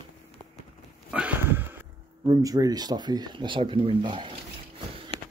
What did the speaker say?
Room's really stuffy. Let's open the window.